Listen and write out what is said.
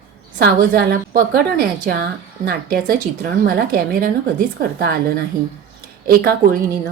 सावजाला पकडण्याच्या नाट्याचं चित्रण मला कॅमेऱ्यानं कधीच करता आलं नाही. एका कोळीणीनं.